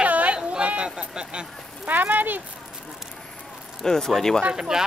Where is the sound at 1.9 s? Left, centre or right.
Right.